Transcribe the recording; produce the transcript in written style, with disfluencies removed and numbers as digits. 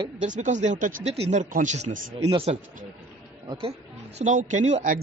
That's because they have touched that inner consciousness, inner self. Okay. So now, can you